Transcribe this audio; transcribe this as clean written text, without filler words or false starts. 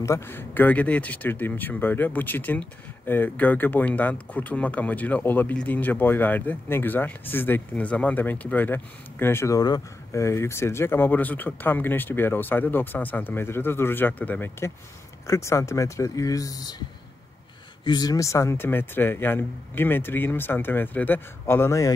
Gölgede yetiştirdiğim için böyle bu çitin gölge boyundan kurtulmak amacıyla olabildiğince boy verdi. Ne güzel. Siz de ektiğiniz zaman demek ki böyle güneşe doğru yükselecek. Ama burası tam güneşli bir yer olsaydı 90 santimetrede duracaktı demek ki. 40 santimetre, 120 santimetre, yani 1 metre 20 santimetrede alana.